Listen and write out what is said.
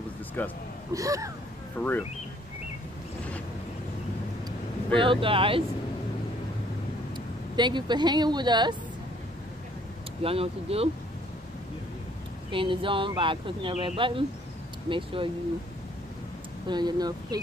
Was disgusting. For real. Well, guys, thank you for hanging with us. Y'all know what to do. Stay in the zone by clicking that red button. Make sure you put on your notifications.